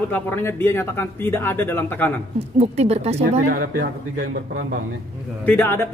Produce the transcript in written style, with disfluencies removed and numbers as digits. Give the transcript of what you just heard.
Laporannya dia nyatakan tidak ada dalam tekanan. Bukti berkasnya, Bang? Tidak ada pihak ketiga yang berperan, Bang, nih. Tidak ada.